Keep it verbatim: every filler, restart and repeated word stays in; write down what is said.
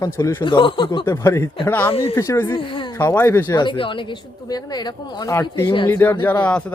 এখন সলিউশন দাও, আমি কি করতে পারি, কারণ আমি ফেসে রয়েছি, সবাই ফেসে আছে। অনেকে অনেকে শুধু তুমি এখন এরকম অনেকেই আর টিম ফেঁসে আছে, লিডার যারা আছে।